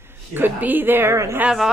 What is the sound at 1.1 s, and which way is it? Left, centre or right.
Speech, right.